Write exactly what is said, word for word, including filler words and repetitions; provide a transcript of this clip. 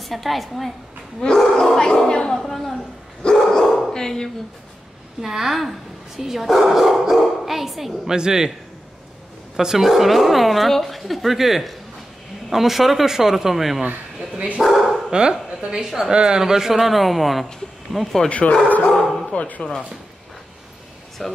Assim atrás, como é? Vai que tem uma, como é o nome? R um. Não, C J. É isso aí. Mas e aí? Tá se emocionando ou não, né? Tô. Por quê? Não, não chora que eu choro também, mano. Eu também choro. Hã? Eu também choro. É, não vai chorar não, mano. Não pode chorar, não pode chorar.